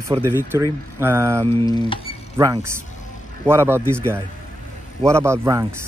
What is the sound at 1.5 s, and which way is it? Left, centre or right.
Speech, centre.